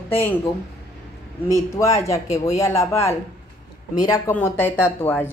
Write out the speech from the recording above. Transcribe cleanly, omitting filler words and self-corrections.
Tengo mi toalla que voy a lavar. Mira cómo está esta toalla.